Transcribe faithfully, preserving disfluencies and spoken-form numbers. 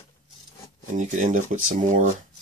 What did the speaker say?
And you could end up with some more.